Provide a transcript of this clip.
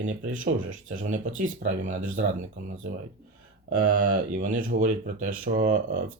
Не прийшов же ж. Це ж вони по цій справі мене держзрадником називають. І вони ж говорять про те, що в